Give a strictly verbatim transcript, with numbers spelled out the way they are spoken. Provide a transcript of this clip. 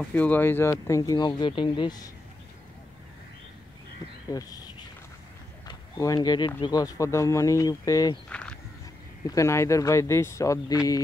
If you guys are thinking of getting this, just go and get it, because for the money you pay, you can either buy this or the.